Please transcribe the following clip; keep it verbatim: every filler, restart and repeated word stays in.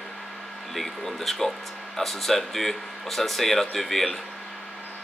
Ligger på underskott. Alltså så här, du, och sen säger att du vill.